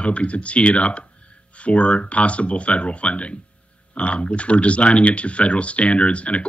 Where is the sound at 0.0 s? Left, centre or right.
Left.